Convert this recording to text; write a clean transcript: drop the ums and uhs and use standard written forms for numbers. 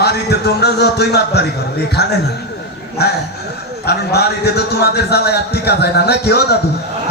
বাড়িতে তোমরা যতই মাতবাড়ি করো, এখানে না। হ্যাঁ, কারণ বাড়িতে তো তোমাদের জ্বালায় আর টিকা যায় না, না কেউ দাদু?